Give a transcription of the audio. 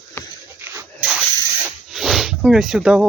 Ось сюди.